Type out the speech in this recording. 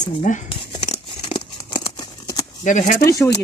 بسم الله. دابا هادو شوية.